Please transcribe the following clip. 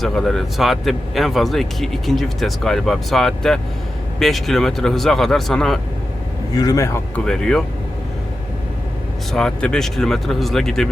Kadar. Saatte en fazla ikinci vites galiba. Saatte 5 kilometre hıza kadar sana yürüme hakkı veriyor. Saatte 5 kilometre hızla gidebiliyorsun.